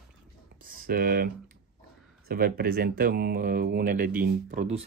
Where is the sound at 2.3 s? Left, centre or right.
Right.